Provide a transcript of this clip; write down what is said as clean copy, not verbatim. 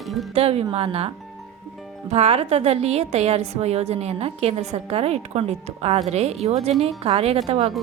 ಯುದ್ಧ ವಿಮಾನ ಭಾರತದಲ್ಲಿಯೇ ತಯಾರಿಸುವ ಯೋಜನೆಯನ್ನು ಕೇಂದ್ರ ಸರ್ಕಾರ ಇಟ್ಕೊಂಡಿತ್ತು. ಆದರೆ ಯೋಜನೆ ಕಾರ್ಯಗತವಾಗುವ.